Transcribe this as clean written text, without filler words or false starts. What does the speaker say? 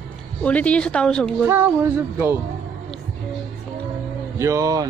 Ulitin niyo sa Towers of Gold. Towers of Gold. Yun.